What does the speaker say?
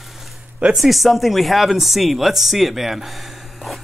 Let's see something we haven't seen. Let's see it, man.